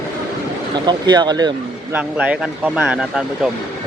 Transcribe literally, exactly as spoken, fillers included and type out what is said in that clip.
นักท่องเที่ยวก็เริ่มหลั่งไหลกันเข้ามานะท่านผู้ชม